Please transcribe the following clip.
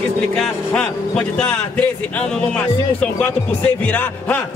Explicar, pode estar 13 anos no máximo, são 4 por você virar.